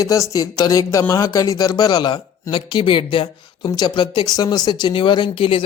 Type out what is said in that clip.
येत असतील तर एकदा महाकाली दरबाराला नक्की भेट द्या. तुमच्या प्रत्येक समस्येचे निवारण केले.